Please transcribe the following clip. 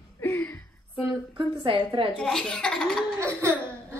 Quanto sei? Tre, giusto?